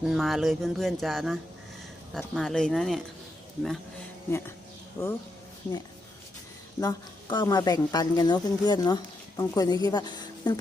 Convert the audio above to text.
มันมาเลยเพื่อนๆจ้านะ ตัดมาเลยนะเนี่ยเห็นไหมเนี่ยโอ้เนี่ย เนาะก็มาแบ่งปันกันเนาะเพื่อนๆเนาะบางคนจะคิดว่า